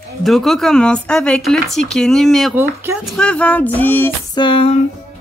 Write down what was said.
Donc on commence avec le ticket numéro 90.